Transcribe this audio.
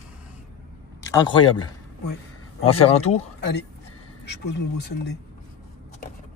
Incroyable. Ouais. On va faire un tour. Allez, je pose mon beau Sunday.